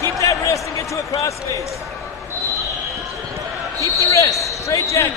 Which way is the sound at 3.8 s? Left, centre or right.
Left.